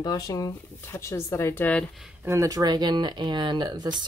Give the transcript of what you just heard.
Embellishing touches that I did, and then the dragon and the